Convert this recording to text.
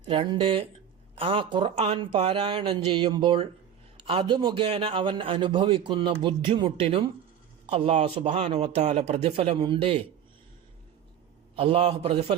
രണ്ട്, ആ ഖുർആൻ പാരായണം ചെയ്യുമ്പോൾ അത് മുഖേന അവൻ അനുഭവിക്കുന്ന ബുദ്ധിമുട്ടിനും അള്ളാഹു സുബ്ഹാനഹു വതആല പ്രതിഫലമുണ്ട്. അള്ളാഹു പ്രതിഫലം.